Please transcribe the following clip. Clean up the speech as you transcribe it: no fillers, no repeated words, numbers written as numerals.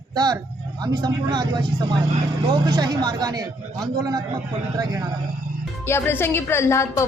तर आम्ही संपूर्ण आदिवासी समाज लोकशाही मार्गाने आंदोलनात्मक पवित्रा घेणार आहोत. या प्रसंगी प्रल्हाद.